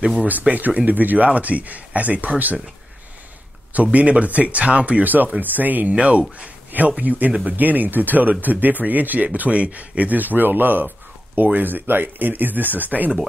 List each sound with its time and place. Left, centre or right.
0.3 s speech: right
3.7 s speech: right